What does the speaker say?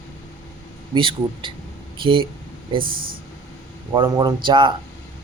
Biscuit খেয়ে বেশ গরম গরম চা।